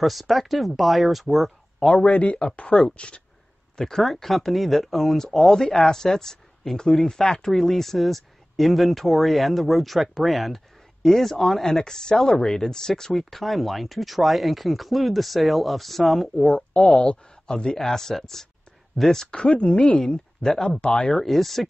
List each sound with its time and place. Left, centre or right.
0.0 s speech: centre
2.0 s speech: left
3.7 s speech: centre
16.5 s speech: left; by 19.2 s centre
19.3 s speech: left
20.0 s speech: centre
21.1 s speech: centre